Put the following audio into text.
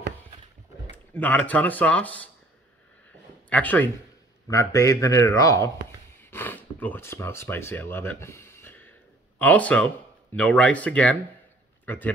Not a ton of sauce. Actually, not bathed in it at all. Oh, it smells spicy. I love it. Also, no rice again. I did.